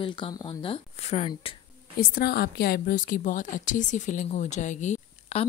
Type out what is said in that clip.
Will come on the front. इस तरह आपके आईब्रोज़ की बहुत अच्छी सी फिलिंग हो जाएगी। अब।